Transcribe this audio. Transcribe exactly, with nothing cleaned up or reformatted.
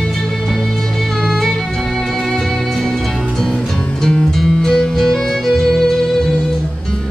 (no speech)